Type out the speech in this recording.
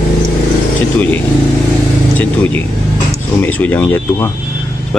Macam tu je. Macam tu je. So make sure jangan jatuh lah. Sebab